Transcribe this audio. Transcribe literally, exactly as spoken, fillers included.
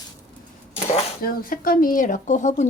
저 색감이 라커 화분이.